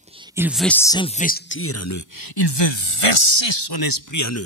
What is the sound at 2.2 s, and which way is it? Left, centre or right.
Speech, left.